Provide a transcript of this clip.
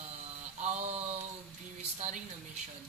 I'll be restarting the mission.